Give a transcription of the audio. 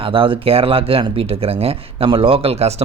அதாவது கேரளாவுக்கு அனுப்பிட்டு இருக்கிறேங்க. நம்ம லோக்கல் கஸ்டமர்.